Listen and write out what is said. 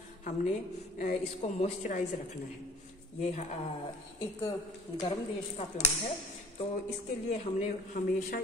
हमने इसको मॉइस्चराइज रखना है। ये एक गर्म देश का प्लांट है, तो इसके लिए हमने हमेशा।